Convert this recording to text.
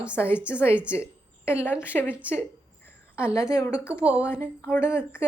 സഹിച്ച് സഹിച്ച് എല്ലാം ക്ഷമിച്ച്, അല്ലാതെ എവിടേക്ക് പോവാൻ, അവിടെ നിൽക്കുക.